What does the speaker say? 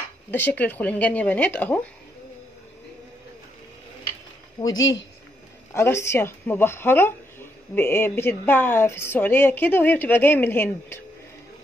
ده شكل الخولنجان يا بنات اهو. ودي قراصية مبهرة بتتباع في السعودية كده، وهي بتبقى جاية من الهند.